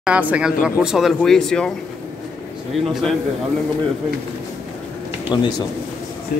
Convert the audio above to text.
En el transcurso del juicio. Soy inocente, hablen con mi defensa. Permiso.